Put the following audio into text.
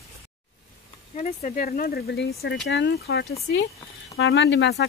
That is the Derno dribbling certain courtesy Barman Dimasa.